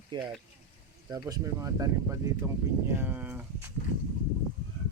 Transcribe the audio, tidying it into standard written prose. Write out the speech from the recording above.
Kaya, tapos may mga tanim pa ditong pinya.